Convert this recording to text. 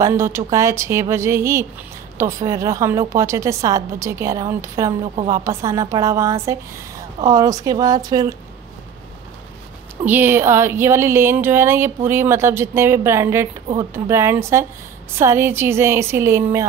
बंद हो चुका है 6 बजे ही। तो फिर हम लोग पहुँचे थे 7 बजे के अराउंड, तो फिर हम लोग को वापस आना पड़ा वहाँ से। और उसके बाद फिर ये वाली लेन जो है ना, ये पूरी मतलब जितने भी ब्रांडेड ब्रांड्स हैं सारी चीज़ें इसी लेन में।